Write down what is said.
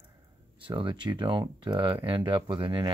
so that you don't end up with an